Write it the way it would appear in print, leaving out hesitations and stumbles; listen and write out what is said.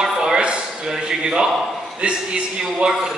For us to actually give out. This is the award for the